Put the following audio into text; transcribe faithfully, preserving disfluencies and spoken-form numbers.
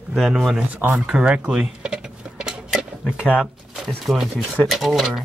Then when it's on correctly, the cap is going to sit over.